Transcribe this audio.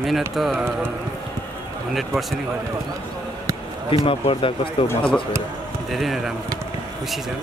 मेहनत त 100% नै गरिरहेको छु। टिममा पर्दा कस्तो महसुस भयो? धेरै नै राम्रो, खुसी छ।